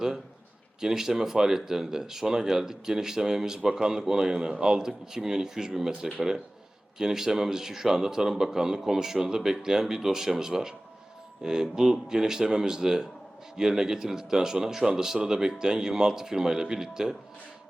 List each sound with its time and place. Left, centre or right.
0.8 s speech: centre